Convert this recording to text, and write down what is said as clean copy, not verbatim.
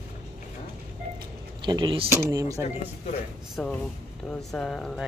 Can't really see the names on these. So those are like.